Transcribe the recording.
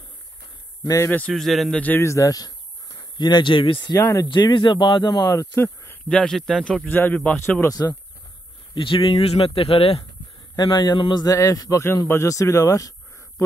Meyvesi üzerinde cevizler. Yine ceviz. Yani ceviz ve badem ağırlıklı gerçekten çok güzel bir bahçe burası. 2100 metrekare. Hemen yanımızda ev. Bakın bacası bile var.